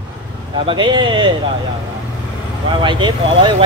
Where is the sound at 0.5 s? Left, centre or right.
Centre.